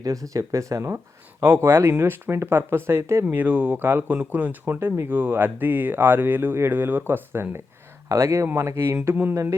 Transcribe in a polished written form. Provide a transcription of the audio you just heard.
Details చెప్పేశాను. ఒకవేళ investment purpose అయితే మీరు ఒకవేళ కొనుక్కుని ఉంచుకుంటే మీకు అద్దె 6,000 7,000 వరకు వస్తుందండి. అలాగే మనకి ఇంటి ముందండి.